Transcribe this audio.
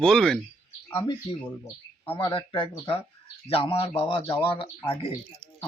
বলবেন? আমি কি বলবো, আমার একটাই কথা যে আমার বাবা যাওয়ার আগে।